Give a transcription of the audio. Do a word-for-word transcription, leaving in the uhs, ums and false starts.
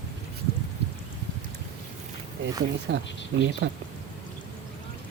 Itong isa, lumipat.